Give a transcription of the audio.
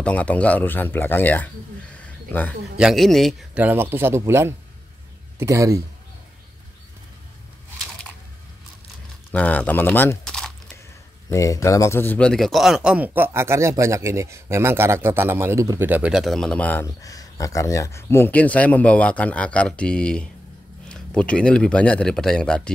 Potong atau enggak urusan belakang ya. Nah, yang ini dalam waktu 1 bulan 3 hari. Nah, teman-teman, nih dalam waktu 1 bulan 3. Kok Om, kok akarnya banyak ini? Memang karakter tanaman itu berbeda-beda teman-teman akarnya. Mungkin saya membawakan akar di pucuk ini lebih banyak daripada yang tadi.